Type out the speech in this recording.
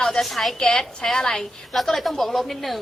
เราจะใช้แก๊สใช้อะไร เราก็เลยต้องบวกลบนิดนึง